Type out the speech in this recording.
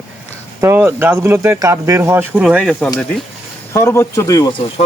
তো গাছগুলোতে কাঠ বের হওয়া শুরু হয়ে গেছে অলরেডি। সর্বোচ্চ 2 বছর।